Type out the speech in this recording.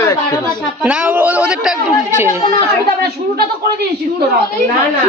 না, ওদেরটা তুলছে। কোনো অসুবিধা হবে না, শুরুটা তো করে দিয়েছিস তোরা। না না।